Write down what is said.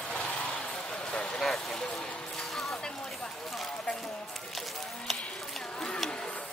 ก็น่ากินด้วย เอาแตงโมดีกว่า เอาแตงโม